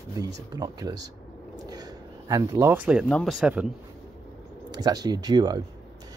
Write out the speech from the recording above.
these binoculars. And lastly, at number 7, is actually a duo.